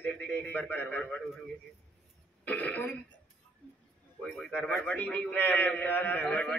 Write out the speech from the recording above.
देखते एक बार करवट हो गया। कोई करवट नहीं उठना है हमेशा करवट।